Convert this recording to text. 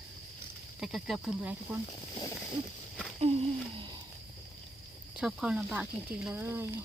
แต่ก็เกือบขึ้นไปได้ทุกคน ชอบความลำบากจริงๆเลย